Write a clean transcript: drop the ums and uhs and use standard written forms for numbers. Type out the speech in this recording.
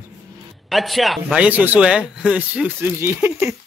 अच्छा भाई ये सुसु है, सुशी।